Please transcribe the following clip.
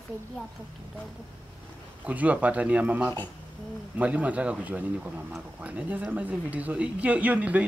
Saidia hapo kidogo. Kujua pattern ya mamako. Mwalimu anataka kujua nini kwa mamako kwani? Hajasema hizi vitu hizo. Hiyo ndio.